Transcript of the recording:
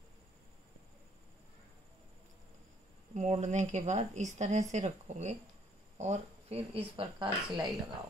मोड़ने के बाद इस तरह से रखोगे और फिर इस प्रकार सिलाई लगाओ।